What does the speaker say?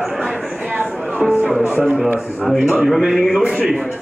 Sunglasses. No, you're not. You're remaining in the Wheatsheaf.